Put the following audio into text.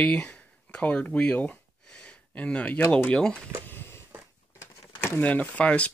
Colored wheel and a yellow wheel, and then a 5.